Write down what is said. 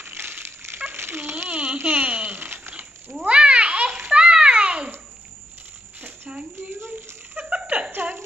Apa ni? Wah, iPhone. Tak canggih pun. Tak canggih.